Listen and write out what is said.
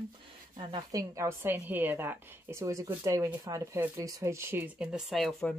And I think I was saying here that it's always a good day when you find a pair of blue suede shoes in the sale for a